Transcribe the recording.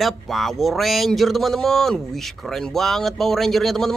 Power Ranger teman-teman. Wih, keren banget Power Rangernya teman-teman.